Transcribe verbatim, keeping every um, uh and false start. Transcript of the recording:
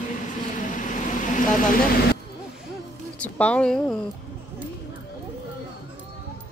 Là tao đấy. Chỉ bao đấy.